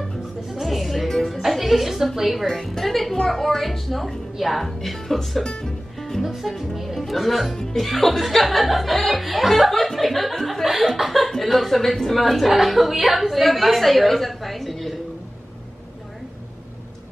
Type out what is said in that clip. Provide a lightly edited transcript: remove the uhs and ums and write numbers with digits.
It's the same. Same. I think it's just the flavoring. But a bit more orange, no? Yeah. It looks like tomato. I'm not. I was gonna say. It looks a bit tomatoey. We have the same vibe, Sabi sa'yo, bro. is that fine? Sige, sige. More?